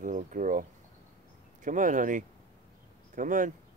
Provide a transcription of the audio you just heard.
Little girl. Come on, honey. Come on.